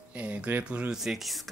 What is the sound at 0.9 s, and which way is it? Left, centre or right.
Speech, centre.